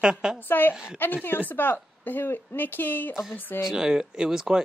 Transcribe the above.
So, anything else about who Nikki, obviously. Do you know, it was quite.